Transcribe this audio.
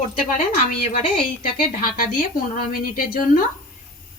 করতে পারেন। আমি এবারে এইটাকে ঢাকা দিয়ে 15 মিনিটের জন্য।